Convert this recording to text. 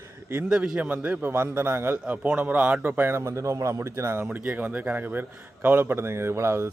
இந்த விஷயம் வந்து இப்போ வந்த நாங்கள் போன முறை ஆட்டோ பயணம் வந்து நோம்பலா முடிச்சு நாங்கள் முடிக்க வந்து கணக்கு பேர் கவலைப்பட்டிருந்தீங்க, இவ்வளவு.